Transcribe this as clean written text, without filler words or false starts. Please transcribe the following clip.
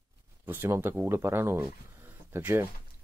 Prostě mám takovouhle paranoju. Takže.